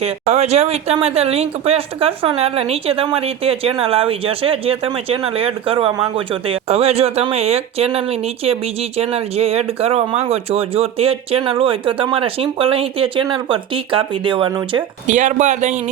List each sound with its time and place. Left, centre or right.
0.0 s speech: right
15.0 s speech: right